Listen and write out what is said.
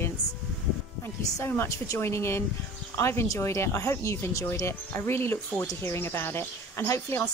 Thank you so much for joining in. I've enjoyed it. I hope you've enjoyed it. I really look forward to hearing about it, and hopefully I'll